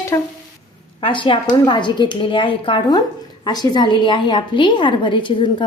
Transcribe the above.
अशी आपण भाजी घेतलेली आहे काढून. अशी झालेली आहे आपली हरभऱ्याची झुणका.